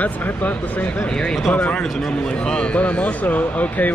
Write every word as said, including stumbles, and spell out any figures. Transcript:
That's, I thought the same thing. I thought Fridays are normally like five. But I'm also okay.